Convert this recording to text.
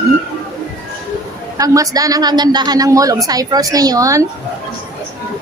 Pagmasdan ang kagandahan ng Mall of Cyprus ngayon.